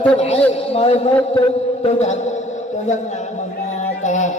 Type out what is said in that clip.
Thứ bảy mời với chú Nhật là mình cà.